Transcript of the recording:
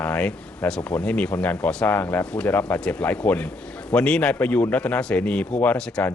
าย และส่งผลให้มีคนงานก่อสร้างและผู้ได้รับบาดเจ็บหลายคน วันนี้นายประยูร รัตนเสนีผู้ว่าราชการ